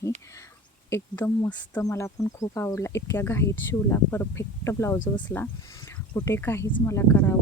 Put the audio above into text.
एकदम मस्त, मला पण खूप आवडला. इतक्या घाईत शिवला, परफेक्ट ब्लाऊज बसला, कुठे काहीच मला करावं.